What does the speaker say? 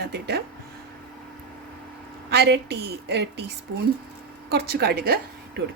അതിനകത്തിട്ട് അര ടീസ്പൂൺ കുറച്ച് കടുക് ഇട്ട് കൊടുക്കുക.